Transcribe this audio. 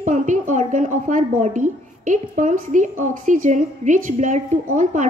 Pumping organ of our body. It pumps the oxygen rich blood to all parts.